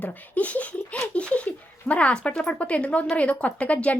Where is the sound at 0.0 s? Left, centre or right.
Left.